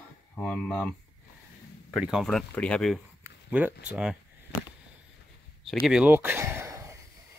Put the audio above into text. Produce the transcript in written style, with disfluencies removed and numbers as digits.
I'm pretty confident, pretty happy with it. So to give you a look,